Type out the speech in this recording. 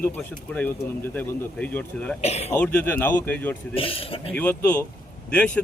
ಹಿಂದೂ ಪರಿಷತ್ ಕೂಡ ಇವತ್ತು ನಮ್ಮ ಜೊತೆ ಬಂದು ಕೈ ಜೋಡಿಸಿದ್ದಾರೆ. ಅವ್ರ ಜೊತೆ ನಾವು ಕೈ ಜೋಡಿಸಿದ್ದೀವಿ. ಇವತ್ತು ದೇಶದ.